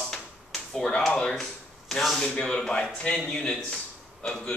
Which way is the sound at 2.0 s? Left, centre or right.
Centre.